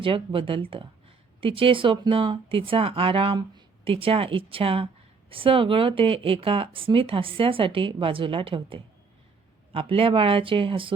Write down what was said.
जग बदलतं. तिचे स्वप्न, तिचा आराम, तिच्या इच्छा सगळं ते एका स्मितहास्यासाठी बाजूला ठेवते. आपल्या बाळाचे हसू.